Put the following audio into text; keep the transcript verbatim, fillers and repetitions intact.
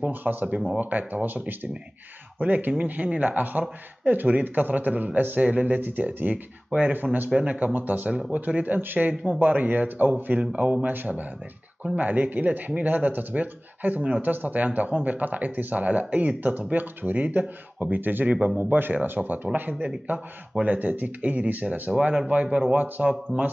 خاصة بمواقع التواصل الاجتماعي، ولكن من حين إلى آخر لا تريد كثرة الرسائل التي تأتيك ويعرف الناس بأنك متصل وتريد أن تشاهد مباريات أو فيلم أو ما شابه ذلك. كل ما عليك إلا تحميل هذا التطبيق، حيث منه تستطيع أن تقوم بقطع اتصال على أي تطبيق تريد، وبتجربة مباشرة سوف تلاحظ ذلك ولا تأتيك أي رسالة سواء على الفايبر، واتساب.